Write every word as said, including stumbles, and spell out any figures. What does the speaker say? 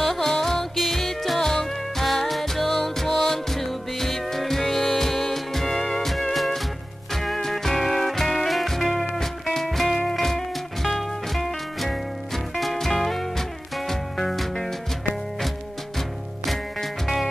Honky tonk, I don't want to be free.